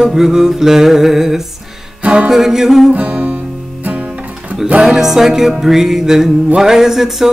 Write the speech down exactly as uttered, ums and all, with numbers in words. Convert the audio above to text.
Ruthless? How could you lie just like you're breathing? Why is it so